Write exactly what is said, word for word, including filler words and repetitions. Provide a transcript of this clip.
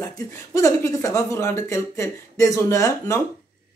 artistes. Vous avez cru que ça va vous rendre quelques, des honneurs, non?